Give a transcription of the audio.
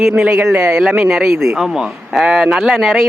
நீர்நிலைகள் எல்லாமே நிறையுது. ஆமா. நல்லா நிறையும்.